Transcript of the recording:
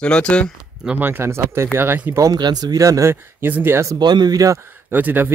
So Leute, nochmal ein kleines Update. Wir erreichen die Baumgrenze wieder, ne? Hier sind die ersten Bäume wieder. Leute, da